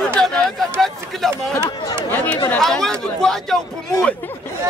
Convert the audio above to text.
Ruto anaweka tax kila mahali, hawezi kuacha upumue.